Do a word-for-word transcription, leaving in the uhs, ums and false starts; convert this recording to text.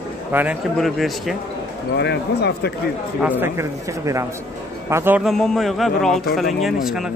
Variantga bo'lib berishga. Variant emas, avtokredit. Avtokreditga qilib beramiz. Motorda muammo yo'q, bir olti qilingan, hech qanaqa.